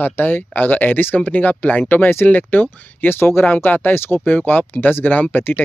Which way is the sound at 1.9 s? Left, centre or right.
Left.